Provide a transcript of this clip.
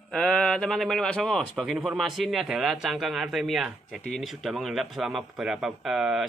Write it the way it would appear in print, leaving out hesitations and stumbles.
Teman-teman Pak Songo, sebagai informasi ini adalah cangkang Artemia. Jadi ini sudah mengendap selama beberapa